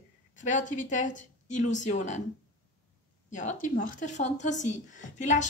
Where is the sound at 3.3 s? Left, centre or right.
Left.